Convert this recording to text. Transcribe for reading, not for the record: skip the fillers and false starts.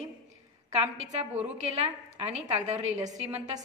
कामटीचा बोरू केला आणि कागदावर लिहिलं, श्रीमंत.